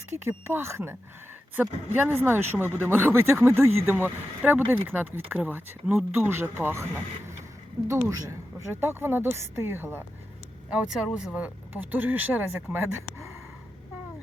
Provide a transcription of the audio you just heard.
Скільки пахне. Це я не знаю, що ми будемо робити, як ми доїдемо. Треба буде вікна відкривати. Ну дуже пахне. Дуже. Вже так вона достигла. А оця розова, повторюю ще раз, як мед.